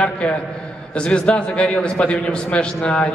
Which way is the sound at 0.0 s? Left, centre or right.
Left.